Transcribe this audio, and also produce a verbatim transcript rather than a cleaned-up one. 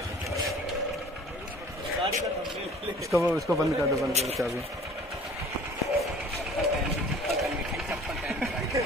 इसको इसको बंद कर दो, बंद कर दो चाबी। चप्पल पहन के, चप्पल पहन के, चप्पल पहन के।